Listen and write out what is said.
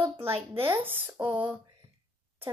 Like this, or to